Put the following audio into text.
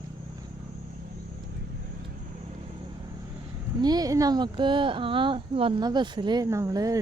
ഇനി നമുക്ക് ആ വന്ന ബസ്സിൽ നമ്മൾ